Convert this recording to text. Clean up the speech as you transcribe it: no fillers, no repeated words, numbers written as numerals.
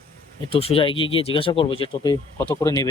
একটু সোজা এগিয়ে গিয়ে জিজ্ঞাসা করবো যে টোটোয় কত করে নেবে।